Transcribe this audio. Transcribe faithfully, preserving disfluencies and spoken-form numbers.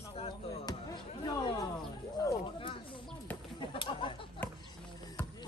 John.